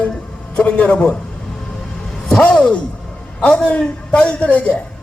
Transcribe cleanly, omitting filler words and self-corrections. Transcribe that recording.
주민 여러분, 사의 아들, 딸들에게.